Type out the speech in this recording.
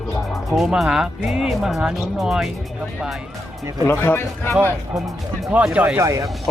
โทรมาหาพี่มาหาหนูหน่อยก็ไป แล้วครับ พ่อผมคุณพ่อจ่อย จ่อยครับ